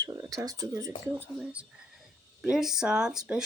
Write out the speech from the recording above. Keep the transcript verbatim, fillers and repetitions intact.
Şöyle ters gözüküyor neyse. Bir saat beş.